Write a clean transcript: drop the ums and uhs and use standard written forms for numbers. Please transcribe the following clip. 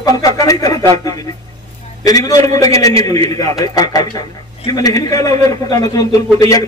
पण काका नाही त्याला दाद दिली नाही. त्यांनी दोन बोटं गेले, निघून गेले. दादा काका बी ती म्हणे, ह्याने काय लावलं कुटाणा, दोन दोन बोटं एक.